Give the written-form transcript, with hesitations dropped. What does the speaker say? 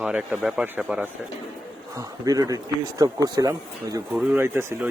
আর একটা ব্যাপার স্যাপার আছে। ভিডিওটা একটু স্টপ করছিলাম, ওই যে ঘুড়ি উড়াইতেছিল।